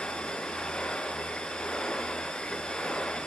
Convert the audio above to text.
(no speech)